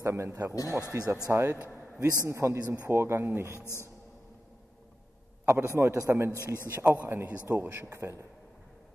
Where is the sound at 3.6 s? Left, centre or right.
Left.